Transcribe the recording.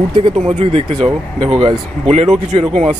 দূর থেকে তোমরা যদি দেখতে চাও, দেখো গাইজ বোলেরো কিছু এরকম।